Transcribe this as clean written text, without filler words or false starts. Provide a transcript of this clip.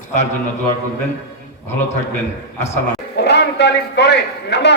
তার জন্য দোয়া করবেন। ভালো থাকবেন। আসসালাম। কোরআন তালিম করে, নামাজ।